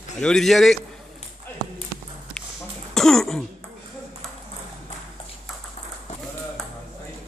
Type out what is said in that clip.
Allez Olivier, allez.